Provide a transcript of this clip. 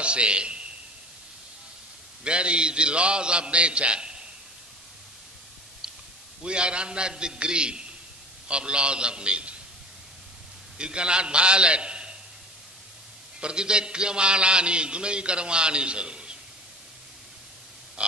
Say, there is the laws of nature. We are under the grip of laws of nature. You cannot violate. Prakriti kriyamanani gunai karmani sarvas.